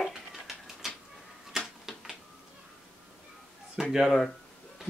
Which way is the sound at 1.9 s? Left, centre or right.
Centre.